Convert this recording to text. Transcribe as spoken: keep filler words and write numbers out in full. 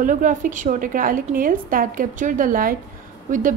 Holographic short acrylic nails that capture the light with the